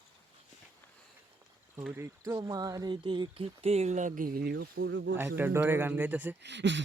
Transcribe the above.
ওরে তোমার দেখিতে লাগে অপূর্ব। একটা ডরে গান গাইতেছে।